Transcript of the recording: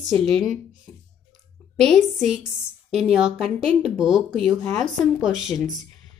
Children, page 6 in your content book, you have some questions.